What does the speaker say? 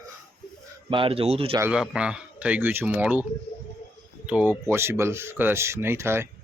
બહાર જવું હતું ચાલવા, પણ થઈ ગયું છે મોડું, તો પોસિબલ કદાચ નહીં થાય.